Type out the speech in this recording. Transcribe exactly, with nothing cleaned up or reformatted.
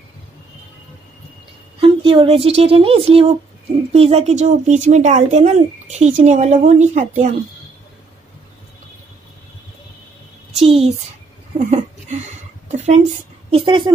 हम pure vegetarian है, इसलिए वो पिज़्ज़ा के जो बीच में डालते हैं ना खींचने वाला, वो नहीं खाते हम, चीज़। तो फ्रेंड्स इस तरह से।